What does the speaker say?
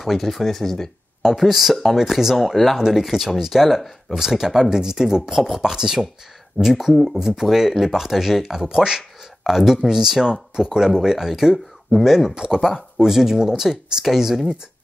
pour y griffonner ses idées. En plus, en maîtrisant l'art de l'écriture musicale, vous serez capable d'éditer vos propres partitions. Du coup, vous pourrez les partager à vos proches, à d'autres musiciens pour collaborer avec eux, ou même, pourquoi pas, aux yeux du monde entier. Sky is the limit.